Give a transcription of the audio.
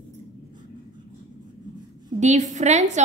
Difference.